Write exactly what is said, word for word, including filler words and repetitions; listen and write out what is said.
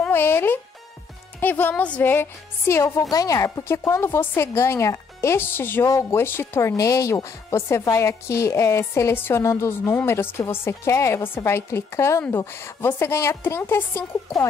Com ele e vamos ver se eu vou ganhar, porque quando você ganha este jogo, este torneio, você vai aqui é, selecionando os números que você quer, você vai clicando, você ganha trinta e cinco coins.